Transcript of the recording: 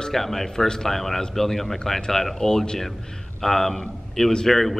Got my first client when I was building up my clientele at an old gym. It was very